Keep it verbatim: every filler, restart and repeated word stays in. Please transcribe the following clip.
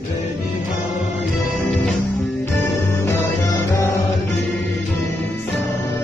Ve nihayet burada yarar bir insan.